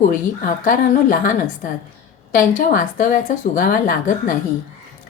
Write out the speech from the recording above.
कोळी आकारानं लहान असतात. त्यांच्या वास्तव्याचा सुगावा लागत नाही.